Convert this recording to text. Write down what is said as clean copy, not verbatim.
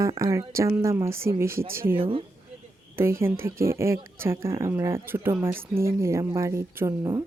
আর চান্দা মাছই বেশি ছিল। তো এখান থেকে এক ঝাঁকা আমরা ছোট মাছ নিয়ে নিলাম বাড়ির জন্য।